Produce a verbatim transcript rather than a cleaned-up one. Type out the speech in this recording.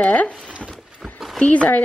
These items.